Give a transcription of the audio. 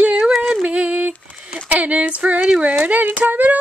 You and me. And it's for anywhere at any time at all.